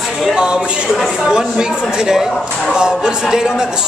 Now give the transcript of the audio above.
which is going to be 1 week from today. What is the date on that? The